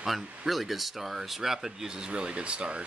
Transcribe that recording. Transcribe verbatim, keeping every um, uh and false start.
On really good stars. Rapid uses really good stars.